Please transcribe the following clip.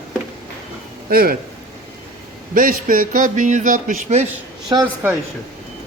Evet. 5PK 1165 şarj kayışı.